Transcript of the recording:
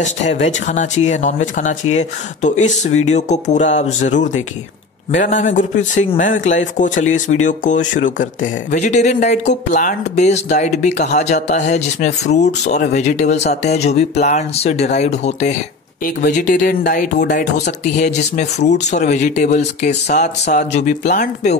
Best है, veg खाना चाहिए, नॉन वेज खाना चाहिए, तो इस वीडियो को पूरा आप ज़रूर देखिए। मेरा नाम है गुरप्रीत सिंह, मैं एक लाइफ कोच। चलिए इस वीडियो को शुरू करते हैं। वेजिटेरियन डाइट को plant based diet भी कहा जाता है, जिसमें फ्रूट्स और वेजिटेबल्स आते हैं जो भी प्लांट से डिराइव्ड होते हैं। एक वेजिटेरियन डाइट वो डाइट हो सकती है जिसमें फ्रूट्स और वेजिटेबल्स के साथ साथ जो भी प्लांट पे